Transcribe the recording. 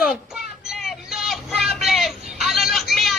Problem, no problem. I don't know me.